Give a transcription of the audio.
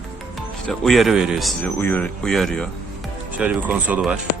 İşte uyarı veriyor size, uyarıyor. Şöyle bir konsolu var.